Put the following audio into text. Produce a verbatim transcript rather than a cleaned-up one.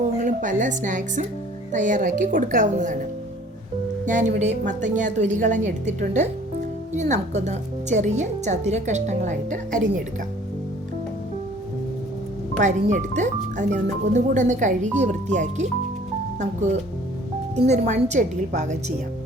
വിഭവങ്ങളും പല സ്നാക്സും തയ്യാറാക്കി കൊടുക്കാവുന്നതാണ്. ഞാനിവിടെ മത്തങ്ങ തൊലി കളഞ്ഞെടുത്തിട്ടുണ്ട്. ഇനി നമുക്കൊന്ന് ചെറിയ ചതുര കഷ്ണങ്ങളായിട്ട് അരിഞ്ഞെടുക്കാം. അപ്പം അരിഞ്ഞെടുത്ത് അതിനെ ഒന്ന് ഒന്നുകൂടെ ഒന്ന് കഴുകി വൃത്തിയാക്കി നമുക്ക് ഇന്നൊരു മൺചട്ടിയിൽ പാകം ചെയ്യാം.